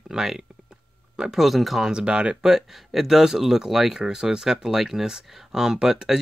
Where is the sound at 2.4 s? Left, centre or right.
Centre.